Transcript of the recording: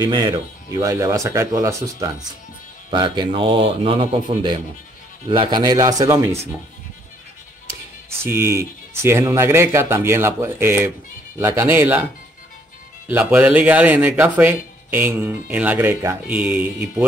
Primero y le va a sacar toda la sustancia para que no nos confundemos. La canela hace lo mismo. Si es en una greca, también la canela la puede ligar en el café, en la greca y